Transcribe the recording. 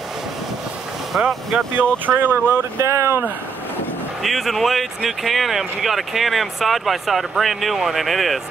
Well, got the old trailer loaded down. Using Wade's new Can-Am. He got a Can-Am side-by-side, a brand new one, and it is